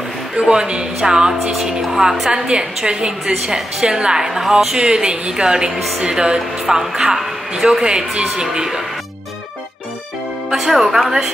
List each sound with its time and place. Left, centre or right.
0.4 s a woman's voice: right
1.4 s a woman's voice: centre
4.7 s a woman's voice: right
5.7 s a woman's voice: centre
5.9 s a woman's voice: centre
10.5 s speech: centre